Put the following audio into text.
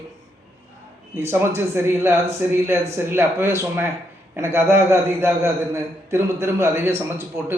நீ சமைச்சது சரியில்லை, அது சரியில்லை, அது சரியில்லை, அப்போவே சொன்னேன் எனக்கு அதாகாது இதாகாதுன்னு திரும்ப திரும்ப அதையே சமைச்சு போட்டு.